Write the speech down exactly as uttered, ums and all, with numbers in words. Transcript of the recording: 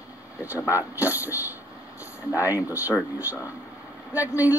It's about justice. And I aim to serve you, son. Let me